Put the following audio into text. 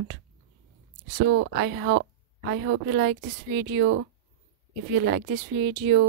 So I hope you like this video. If you like this video,